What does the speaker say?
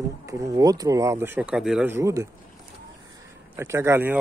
Por um outro lado, a chocadeira ajuda, é que a galinha